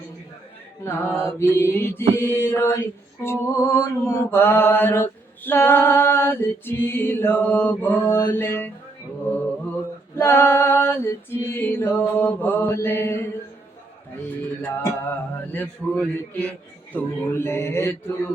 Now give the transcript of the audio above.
নবীজির ওই খুন মুবারক লাল ছিল বলে, ও লাল ছিল বলে, এই লাল ফুলকে তুলে।